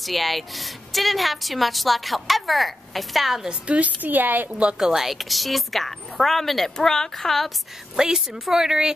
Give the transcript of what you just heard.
Didn't have too much luck. However, I found this bustier lookalike. She's got prominent bra cups, lace embroidery.